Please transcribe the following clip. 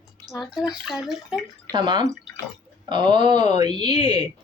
Arkadaşlar bakın. Tamam. Oo, iyi.